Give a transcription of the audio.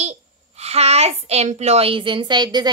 Has employees. Inside this